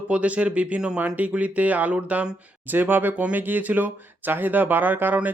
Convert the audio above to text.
প্রদেশের বিভিন্ন মান্ডিগুলিতে আলুর দাম যেভাবে কমে গিয়েছিল, চাহিদা বাড়ার কারণে।